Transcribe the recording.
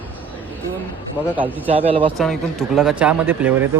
इथून बघा, कालची चहा प्यायला बसताना इथून तुकला का चहामध्ये फ्लेवर येतो.